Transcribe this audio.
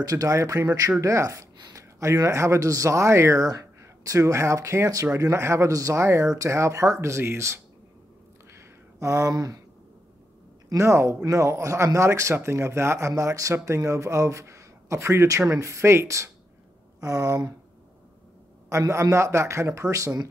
To die a premature death. I do not have a desire to have cancer. I do not have a desire to have heart disease. No, I'm not accepting of that. I'm not accepting of a predetermined fate. I'm not that kind of person.